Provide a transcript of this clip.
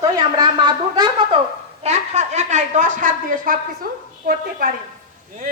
আমরা মা দুর্গার মতো একাই 10 হাত দিয়ে সবকিছু করতে পারি।